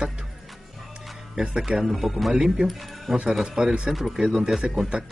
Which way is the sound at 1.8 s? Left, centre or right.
Centre.